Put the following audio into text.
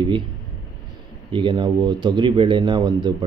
ಈಗ ನಾವು ತೊಗರಿಬೇಳೆನ ಒಂದು.